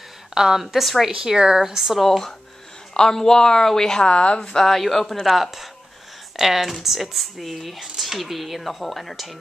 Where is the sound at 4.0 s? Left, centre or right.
Left.